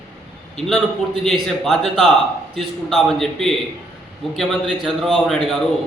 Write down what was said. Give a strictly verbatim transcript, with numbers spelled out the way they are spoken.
ఇండ్లను పూర్తి చేసే బాధ్యత తీసుకుంటామని చెప్పి ముఖ్యమంత్రి చంద్రబాబు నాయుడు గారు.